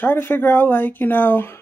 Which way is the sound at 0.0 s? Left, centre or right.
Left.